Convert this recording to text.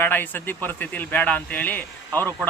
ಬೇಡ, ಈ ಸದ್ಯ ಪರಿಸ್ಥಿತಿಯಲ್ಲಿ ಬೇಡ ಅಂತೇಳಿ ಅವರು ಕೂಡ.